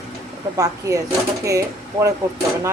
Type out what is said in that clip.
ওটা বাকি আছে, ওটাকে পরে করতে হবে না।